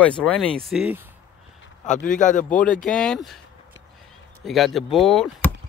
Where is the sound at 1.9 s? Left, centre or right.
Left.